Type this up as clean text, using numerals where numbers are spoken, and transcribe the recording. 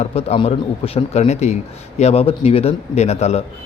मार्फत आमरण उपोषण करण्यात येईल, याबाबत निवेदन देण्यात आलं.